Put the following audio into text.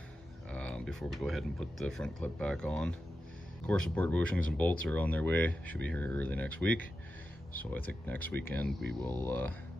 Before we go ahead and put the front clip back on. Core support bushings and bolts are on their way. Should be here early next week. So I think next weekend we will